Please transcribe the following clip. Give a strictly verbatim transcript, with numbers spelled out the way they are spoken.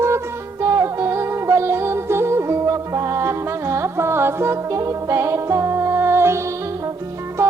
ก เจ้าตึงบ่ลืมซื้อหมวกฝากมาหาพ่อสักเจ็ดแปดใบ